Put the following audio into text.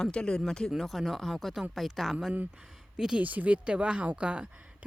ความเจริญมาถึงเนาะค่ะเนาะ เฮาก็ต้องไปตามมันวิถีชีวิต แต่ว่าเฮาก็